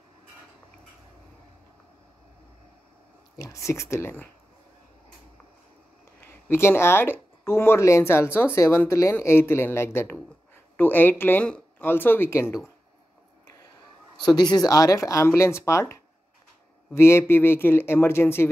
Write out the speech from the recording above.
Yeah, sixth lane. We can add two more lanes also, seventh lane, eighth lane, like that. To 8 lane also we can do. So this is RF ambulance part, VIP vehicle, emergency.